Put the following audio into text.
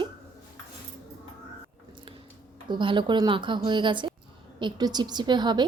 তো ভালো করে মাখা হয়ে গেছে, একটু চিপচিপে হবে।